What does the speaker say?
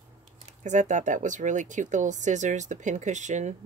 Because I thought that was really cute. The little scissors, the pincushion.